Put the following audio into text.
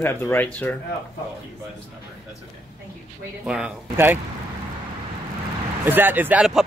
Have the right, sir. Oh, fuck you by this number. That's okay. Thank you. Wait in Wow. Okay? Is that a public